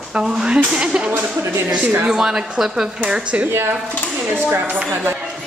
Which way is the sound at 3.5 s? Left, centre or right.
Right.